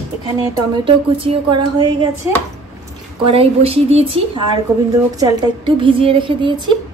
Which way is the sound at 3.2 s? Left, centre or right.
Centre.